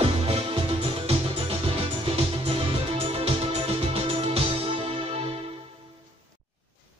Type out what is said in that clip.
(no speech)